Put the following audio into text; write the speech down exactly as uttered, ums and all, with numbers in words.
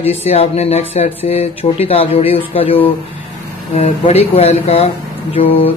जिससे आपने next set से छोटी तार जोड़ी उसका जो बड़ी कोयल का जो।